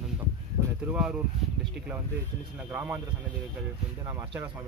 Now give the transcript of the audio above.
இருந்தோம். இந்த திருவாரூர் டிஸ்ட்ரிக்டில் வந்து சின்ன சின்ன கிராமாந்திர சன்னதிகளுக்கு வந்து நம்ம அர்ச்சக சுவாமி.